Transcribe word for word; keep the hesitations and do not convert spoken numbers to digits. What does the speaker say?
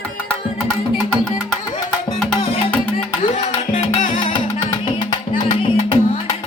நானே.